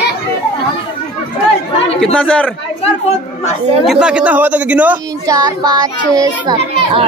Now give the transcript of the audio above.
कितना सर? कितना, कितना हुआ तो गिनो? 3, 4, 5, 6, 7, 8।